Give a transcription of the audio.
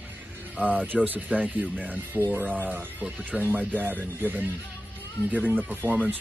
Joseph, thank you, man, for portraying my dad and giving the performance.